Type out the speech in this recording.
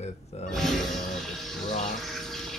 With rocks.